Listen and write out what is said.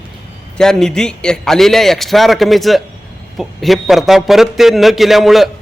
त्या निधी आलेल्या एक्स्ट्रा रकमेचं हे परताव परत ते न केल्यामुळं.